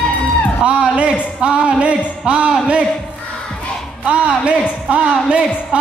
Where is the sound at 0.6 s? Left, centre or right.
Right.